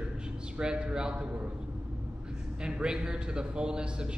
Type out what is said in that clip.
Spread throughout the world, and bring her to the fullness of